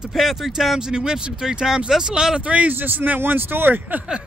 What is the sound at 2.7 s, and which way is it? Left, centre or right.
Speech, right.